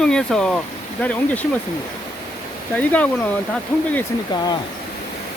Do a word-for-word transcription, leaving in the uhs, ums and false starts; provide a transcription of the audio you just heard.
해서 이 자리에 옮겨 심었습니다. 자, 이거하고는 다 통벽에 있으니까.